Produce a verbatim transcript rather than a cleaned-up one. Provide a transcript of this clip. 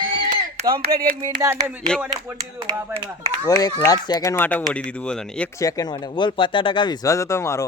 Complete એક મિનિટના અંદર મિત્રો મને ફોડી દીધું. વાહ ભાઈ વાહ. બોલ, એક લાસ્ટ સેકન્ડ માટે બોલી દીધું. બોલો ને, એક સેકન્ડ માટે. બોલ, પચાસ ટકા વિશ્વાસ હતો મારો.